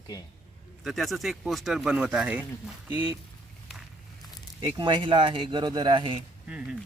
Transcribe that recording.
तर त्याचंच एक पोस्टर बनवत आहे की एक महिला आहे, गरोदर आहे.